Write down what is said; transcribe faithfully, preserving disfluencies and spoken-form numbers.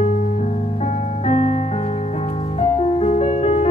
(no speech)